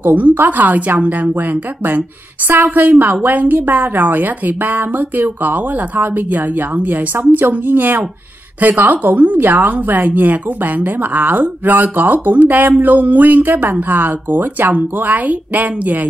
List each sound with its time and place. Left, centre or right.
0.0 s a woman's voice: right